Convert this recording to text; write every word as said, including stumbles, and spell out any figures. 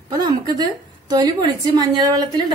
അപ്പൊ നമുക്കിത് തൊലി പൊളിച്ച് മഞ്ഞൾ വെള്ളത്തിൽ.